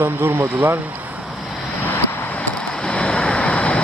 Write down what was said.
Durmadılar.